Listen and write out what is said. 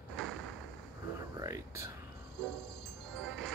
All right.